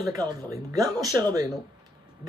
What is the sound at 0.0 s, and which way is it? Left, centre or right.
Speech, centre.